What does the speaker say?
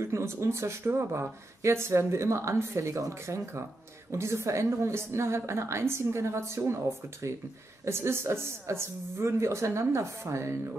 Uns unzerstörbar. Jetzt werden wir immer anfälliger und kränker. Und diese Veränderung ist innerhalb einer einzigen Generation aufgetreten. Es ist, als würden wir auseinanderfallen.